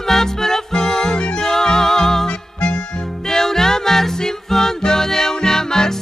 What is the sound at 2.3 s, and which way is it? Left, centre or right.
Music, left.